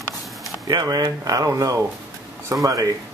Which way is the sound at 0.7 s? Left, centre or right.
Right.